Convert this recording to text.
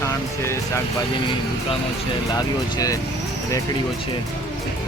છે, શાકભાજીની દુકાનો છે, લારીઓ છે, રેકડીઓ છે.